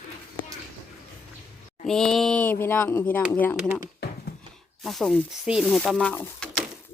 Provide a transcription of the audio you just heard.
นี่พี่น้อง พี่น้อง พี่น้อง พี่น้อง มาส่งซี้นให้ป้าเมา